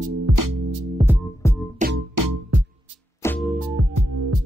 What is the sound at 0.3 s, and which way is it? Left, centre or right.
Music, right.